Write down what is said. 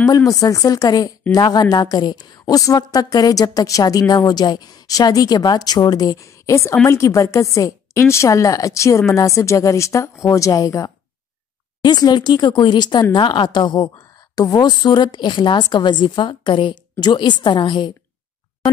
अमल मुसलसल करे, नागा ना करे, उस वक्त तक करे जब तक शादी ना हो जाए, शादी के बाद छोड़ दे। इस अमल की बरकत से इंशाअल्लाह अच्छी और मुनासिब जगह रिश्ता हो जाएगा। जिस लड़की का कोई रिश्ता ना आता हो तो वो सूरत इखलास का वजीफ़ा करे जो इस तरह है।